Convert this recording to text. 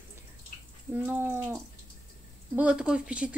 Но было такое впечатление,